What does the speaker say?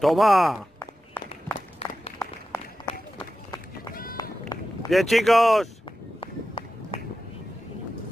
Toma. Bien, chicos.